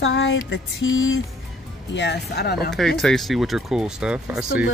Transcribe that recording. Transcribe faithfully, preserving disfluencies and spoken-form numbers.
Side, the teeth. Yes, I don't know. Okay, Tasty with your cool stuff. I see.